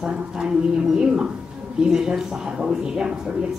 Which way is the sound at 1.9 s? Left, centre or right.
Centre.